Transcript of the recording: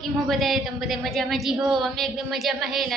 કેમ હો બધા? તમે બધા મજામાં જી હો? અમે એકદમ મજામાં હે.